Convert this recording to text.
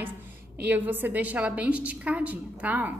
E aí você deixa ela bem esticadinha, tá?